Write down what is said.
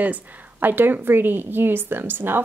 I don't really use them. So now